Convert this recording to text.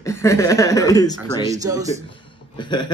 He's crazy.